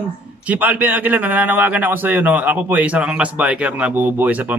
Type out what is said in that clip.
Chief Alvin Aguilar, nananawagan ako sa iyo, no. Ako po ay isang angkas biker na bumubuhay sa pamilya.